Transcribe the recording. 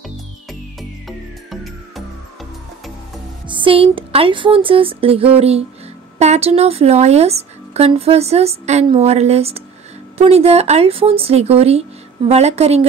Saint Alphonsus Liguori, patron of lawyers, confessors and moralists. புனித அல்போன்ஸ் லிகோரி வழக்கறிஞர்.